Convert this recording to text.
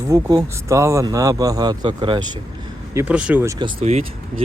Звуку стало набагато краще. І прошивочка стоїть.